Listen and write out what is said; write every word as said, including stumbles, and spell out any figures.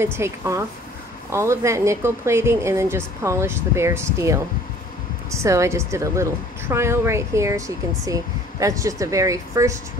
Take off all of that nickel plating and then just polish the bare steel. So I just did a little trial right here so you can see that's just a very first.